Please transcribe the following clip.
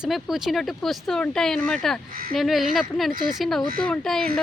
పూచినట్టు పూస్తూ ఉంటాయి అన్నమాట. నేను వెళ్ళినప్పుడు నన్ను చూసి నవ్వుతూ ఉంటాయండి.